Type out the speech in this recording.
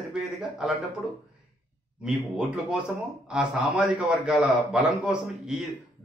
సరిపోయేదిగా. అలాంటప్పుడు మీకు ఓట్ల కోసము, ఆ సామాజిక వర్గాల బలం కోసం ఈ